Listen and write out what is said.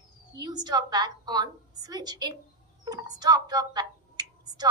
Use TalkBack on switch in. Stop TalkBack. Stop.